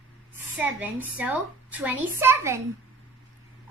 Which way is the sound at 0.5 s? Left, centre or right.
Centre.